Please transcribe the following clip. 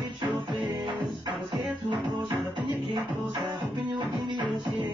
Your face. I was scared to approach you, but then you came closer, hoping you would give me a chance.